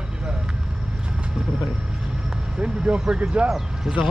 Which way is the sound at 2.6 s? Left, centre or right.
Right.